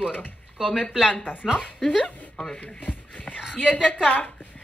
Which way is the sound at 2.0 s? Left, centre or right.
Left.